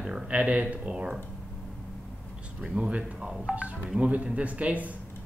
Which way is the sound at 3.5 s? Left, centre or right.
Right.